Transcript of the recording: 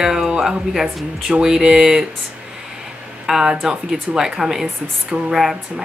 I hope you guys enjoyed it. Don't forget to like, comment, and subscribe to my